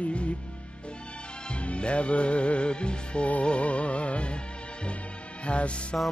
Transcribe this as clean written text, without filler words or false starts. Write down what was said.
Never before has some.